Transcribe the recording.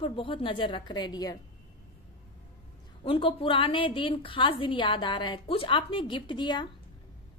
पर बहुत नजर रख रहे हैं डियर। उनको पुराने दिन, खास दिन याद आ रहा है। कुछ आपने गिफ्ट दिया।